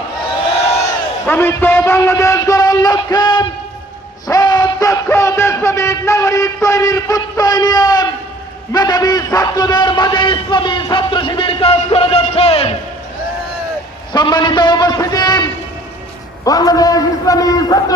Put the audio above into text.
সমৃদ্ধ বাংলাদেশ গড়ার লক্ষ্যে সৎ দক্ষ দেশপ্রেমিক নাগরিক তৈরির প্রত্যয় নিয়ে মেধাবী ছাত্রদের মাঝে ইসলামী ছাত্র শিবির কাজ করে যাচ্ছে। সম্মানিত উপস্থিতি, বাংলাদেশ ইসলামী ছাত্র।